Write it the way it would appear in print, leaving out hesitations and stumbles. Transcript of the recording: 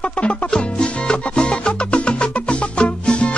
(no speech)